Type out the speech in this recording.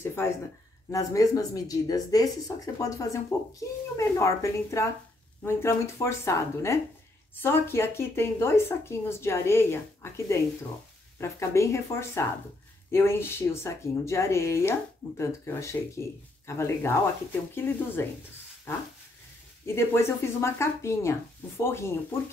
Você faz nas mesmas medidas desse, só que você pode fazer um pouquinho menor para ele entrar, não entrar muito forçado, né? Só que aqui tem dois saquinhos de areia aqui dentro, ó, para ficar bem reforçado. Eu enchi o saquinho de areia, um tanto que eu achei que tava legal, aqui tem 1,2 kg, tá? E depois eu fiz uma capinha, um forrinho. Por